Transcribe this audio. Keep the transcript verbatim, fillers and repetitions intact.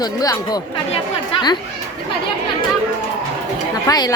ส่วนเมืองโพ ฮะ น่ะไพ่.